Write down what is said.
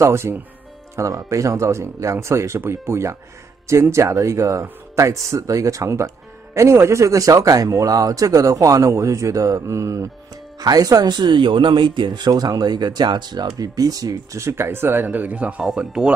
造型，看到吗？背上造型两侧也是不一样，肩甲的一个带刺的一个长短。Anyway，就是一个小改模了啊。这个的话呢，我是觉得，还算是有那么一点收藏的一个价值啊。比起只是改色来讲，这个已经算好很多了。